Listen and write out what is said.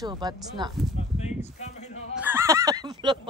Too, but it's not. My thing's coming off.